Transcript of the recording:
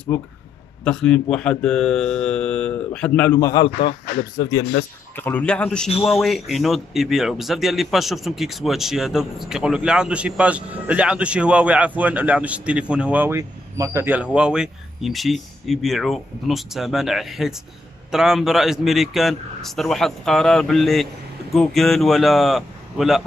فيسبوك داخلين بواحد المعلومة غلطه على بزاف ديال الناس، كيقولوا اللي عنده شي هواوي ينوض يبيعوا. بزاف ديال les pages شفتهم كيكتبوا هادشي هذا، كيقول لك اللي عنده شي page، اللي عنده شي هواوي عفوا، اللي عنده شي تليفون هواوي، ماركة ديال هواوي، يمشي يبيعوا بنص الثمن، حيت ترامب رئيس الميريكان صدر واحد القرار باللي جوجل ولا.